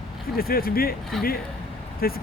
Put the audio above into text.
준비됐어요? 준비, 준비. 됐을.